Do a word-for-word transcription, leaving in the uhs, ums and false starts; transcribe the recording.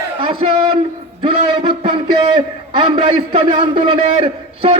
আসুন, জুলাই অভ্যুত্থানকে আমরা ইসলামী আন্দোলনের।